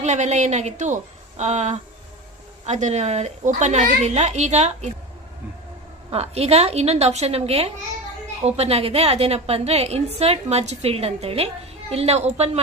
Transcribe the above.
ಅವೆಲ್ಲ ಏನಾಗಿತ್ತು, ಅದರ ಓಪನ್ ಆಗಿರಲಿಲ್ಲ. ಈಗ ಇನ್ನೊಂದು ಆಪ್ಷನ್ ನಮಗೆ ಓಪನ್ ಆಗಿದೆ. ಅದೇನಪ್ಪ ಅಂದ್ರೆ insert merge field ಅಂತೇಳಿ. ಇಲ್ಲಿ ನಾವು ಓಪನ್.